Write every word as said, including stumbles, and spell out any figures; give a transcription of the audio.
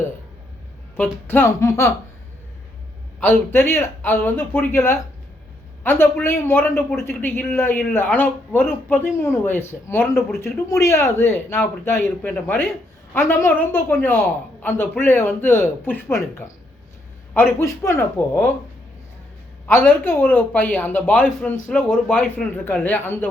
பெத்த அம்மா அது தெரியல, அது வந்து பிடிக்கல. அந்த பிள்ளையும் முரண்டு பிடிச்சிக்கிட்டு இல்லை இல்லை, ஆனால் ஒரு பதிமூணு வயசு முரண்டு பிடிச்சிக்கிட்டு முடியாது, நான் அப்படி தான் இருப்பேன்ற மாதிரி அந்த அம்மா ரொம்ப கொஞ்சம் அந்த பிள்ளைய வந்து புஷ் பண்ணியிருக்காங்க. அப்படி புஷ் பண்ணப்போ அதில் இருக்க ஒரு பையன், அந்த பாய் ஃப்ரெண்ட்ஸில் ஒரு பாய் ஃப்ரெண்ட் இருக்கா இல்லையா, அந்த.